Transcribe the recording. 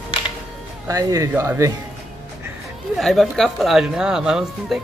Aí, jovem. Aí vai ficar frágil, né? Ah, mas não tem.